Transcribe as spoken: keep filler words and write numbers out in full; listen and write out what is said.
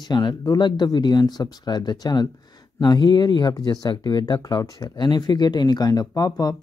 Channel, do like the video and subscribe the channel. Now here you have to just activate the Cloud Shell, and if you get any kind of pop-up,